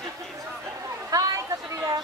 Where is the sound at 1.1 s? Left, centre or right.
Right.